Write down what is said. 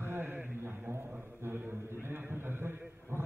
Très régulièrement des maires tout à fait.